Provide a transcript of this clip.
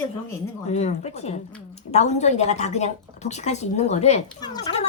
그런 게 있는 것 같아. 그치. 나 온전히 내가 다 그냥 독식할 수 있는 거를.